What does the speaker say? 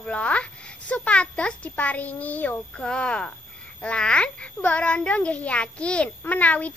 Allah supados diparingi yoga. Lan Mbok Rondo nggih yakin menawi.